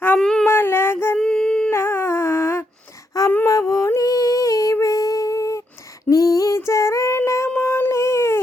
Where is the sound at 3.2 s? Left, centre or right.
Left.